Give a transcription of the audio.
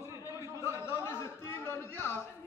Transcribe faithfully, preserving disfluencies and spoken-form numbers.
Dan, dan is het team, dan ja.